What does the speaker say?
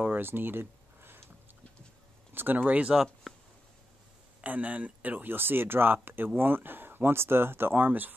As needed. It's going to raise up, and then you'll see it drop. It won't, once the arm is